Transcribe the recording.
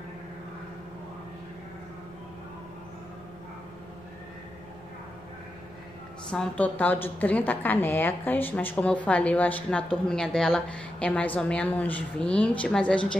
São um total de 30 canecas, mas como eu falei, eu acho que na turminha dela é mais ou menos uns 20, mas a gente